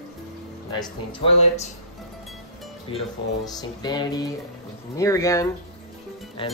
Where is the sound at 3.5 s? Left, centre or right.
Centre.